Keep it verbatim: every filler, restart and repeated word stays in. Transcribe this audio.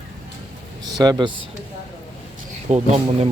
Себес по одному нема.